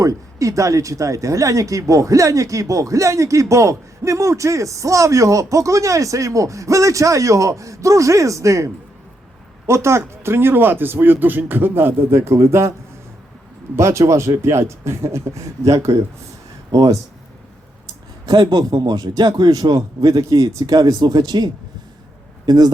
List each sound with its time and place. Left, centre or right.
0.0 s speech: right
13.7 s speech: right
16.7 s speech: right
18.3 s speech: right